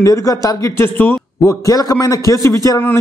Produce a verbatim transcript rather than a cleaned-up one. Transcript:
నేరుగా టార్గెట్ చేస్తూ ఓ కీలకమైన కేసు విచారణ.